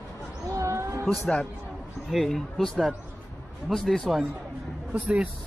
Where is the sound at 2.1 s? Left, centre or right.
Centre.